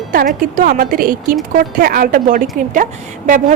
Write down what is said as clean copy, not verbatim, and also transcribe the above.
তারা কিন্তু আমাদের এই কিমকর্থে আলট্রা বডি ক্রিমটা ব্যবহার।